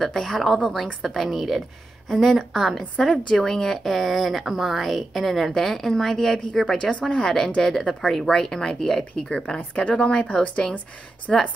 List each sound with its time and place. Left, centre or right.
0.0 s a woman's voice: centre
3.0 s speech: left
3.3 s a woman's voice: centre
6.8 s speech: left
7.2 s speech: centre; by 10.1 s left
11.3 s a woman's voice: centre